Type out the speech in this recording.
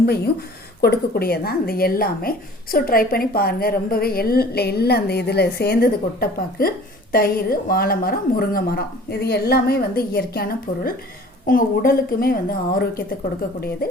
தெம்பையும் கொடுக்கக்கூடியதான் இந்த எல்லாமே. So try பண்ணி பாருங்கள். ரொம்பவே எல்லாம் அந்த இதில் சேர்ந்தது கொட்டைப்பாக்கு, தயிர், வாழை மரம், முருங்கை மரம், இது எல்லாமே வந்து இயற்கையான பொருள். உங்கள் உடலுக்குமே வந்து ஆரோக்கியத்தை கொடுக்கக்கூடியது.